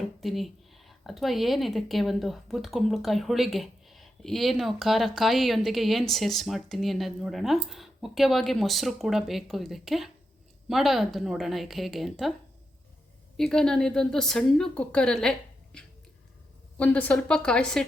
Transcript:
ರುಬ್ತೀನಿ ಅಥವಾ ಏನು ಇದಕ್ಕೆ ಒಂದು ಬೂದು ಕುಂಬಳಕಾಯಿ ಹೋಳಿಗೆ ಏನು ಖಾರ ಕಾಯಿಯೊಂದಿಗೆ ಏನು ಸೇರಿಸಿ ಮಾಡ್ತೀನಿ ಅನ್ನೋದು ನೋಡೋಣ. ಮುಖ್ಯವಾಗಿ ಮೊಸರು ಕೂಡ ಬೇಕು ಇದಕ್ಕೆ. ಮಾಡೋದು ನೋಡೋಣ ಈಗ ಹೇಗೆ ಅಂತ. ಈಗ ನಾನು ಇದೊಂದು ಸಣ್ಣ ಕುಕ್ಕರಲ್ಲೇ ಒಂದು ಸ್ವಲ್ಪ ಕಾಯಿಸಿ.